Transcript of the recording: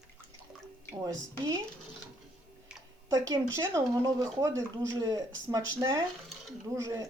Ось. І таким чином воно виходить дуже смачне, дуже.